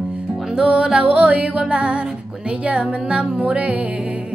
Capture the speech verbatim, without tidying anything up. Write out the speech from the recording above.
Cuando la oigo hablar, con ella me enamoré.